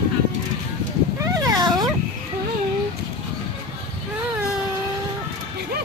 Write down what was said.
Hello.